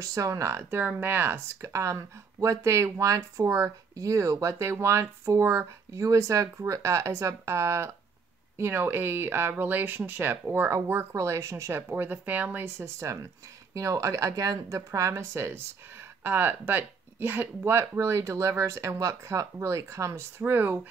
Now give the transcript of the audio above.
Persona, their mask, what they want for you, what they want for you as a relationship or a work relationship or the family system. You know, again, the promises. But yet what really delivers and what really comes through.